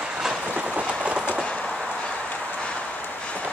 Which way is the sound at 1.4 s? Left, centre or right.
Centre.